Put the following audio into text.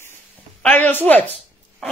I dey sweat.